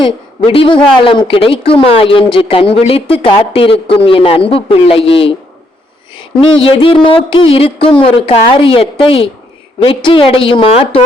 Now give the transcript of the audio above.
விடிவுகாலம் கிடைக்குமா என்று கண்விழித்து காத்திருக்கும் என் அன்பு பிள்ளையே, நீ எதிர்நோக்கி இருக்கும் ஒரு காரியத்தை வெற்றியடையுமா?